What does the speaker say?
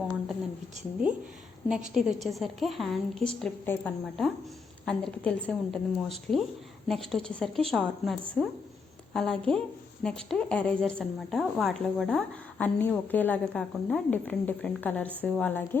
బాగుంటుంది అనిపించింది. నెక్స్ట్ ఇది వచ్చేసరికి హ్యాండ్కి స్ట్రిప్ టైప్ అనమాట, అందరికీ తెలిసే ఉంటుంది మోస్ట్లీ. నెక్స్ట్ వచ్చేసరికి షార్ప్నర్స్, అలాగే నెక్స్ట్ ఎరేజర్స్ అనమాట. వాటిలో కూడా అన్నీ ఒకేలాగా కాకుండా different different colours అలాగే.